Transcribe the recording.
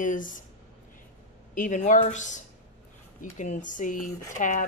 Is even worse. You can see the tab.